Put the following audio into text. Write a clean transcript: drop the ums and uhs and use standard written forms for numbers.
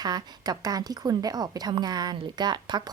กับการที่คุณได้ออกไปทำงานหรือก็พัก